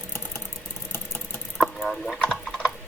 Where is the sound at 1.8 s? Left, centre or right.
Centre.